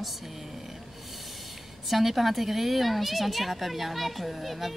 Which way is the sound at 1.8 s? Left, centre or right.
Centre.